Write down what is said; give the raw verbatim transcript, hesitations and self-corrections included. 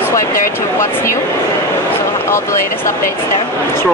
Swipe there to what's new. So all the latest updates there.